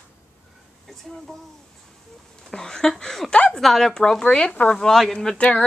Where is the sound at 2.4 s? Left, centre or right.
Centre.